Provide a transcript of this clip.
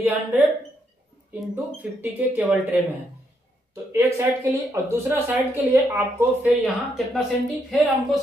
300 into 50 के cable tray में है। तो एक साइड के लिए और दूसरा साइड के लिए आपको फिर यहाँ कितना सेंटी, फिर हमको।